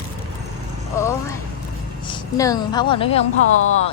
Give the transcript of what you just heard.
โอ้ย หนึ่งพักผ่อนไม่เพียงพอ